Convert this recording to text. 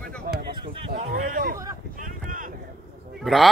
Bravo.